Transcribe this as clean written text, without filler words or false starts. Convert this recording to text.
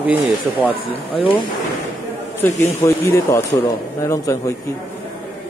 这边也是花枝，哎呦，最近飞机咧大出咯，那拢装飞机。